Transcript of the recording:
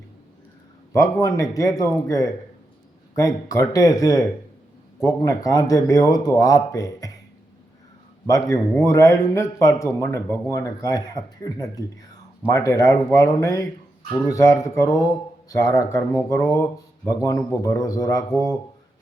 ભગવાનને કહેતો હું કે કંઈક ઘટે છે, કોકના કાંધે બેહો તો આપે, બાકી હું રાયડું નથી પાડતો, મને ભગવાને કાંઈ આપ્યું નથી. માટે રાડું પાડો નહીં, પુરુષાર્થ કરો, સારા કર્મો કરો, ભગવાન ઉપર ભરોસો રાખો.